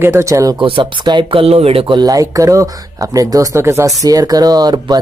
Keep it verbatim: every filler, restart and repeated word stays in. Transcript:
तो चैनल को सब्सक्राइब कर लो, वीडियो को लाइक करो, अपने दोस्तों के साथ शेयर करो और।